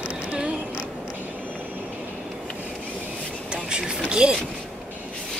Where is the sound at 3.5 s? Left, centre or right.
Right.